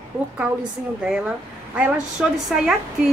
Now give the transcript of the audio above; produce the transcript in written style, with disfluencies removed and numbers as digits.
O caulezinho dela. Aí ela achou de sair aqui.